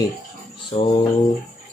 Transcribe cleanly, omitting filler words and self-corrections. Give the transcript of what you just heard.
So,